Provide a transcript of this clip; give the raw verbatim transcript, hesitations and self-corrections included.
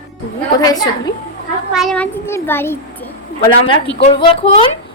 কোথায় এসছো তুমি? বাড়িতে। বলো, আমরা কি করবো এখন?